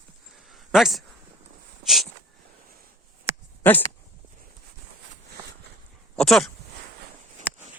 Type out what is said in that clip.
Max. Şşt. Max. Otur.